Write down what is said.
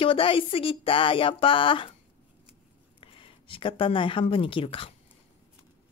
巨大すぎた。やばー。仕方ない。半分に切るか。